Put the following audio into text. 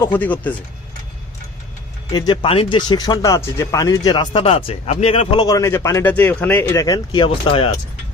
ক্ষতি করতেছে। এর যে পানির যে সেকশনটা আছে, যে পানির যে রাস্তাটা আছে, আপনি এখানে ফলো করেন, এই যে পানিটা যে ওখানে এই দেখেন কি অবস্থা হয়ে আছে।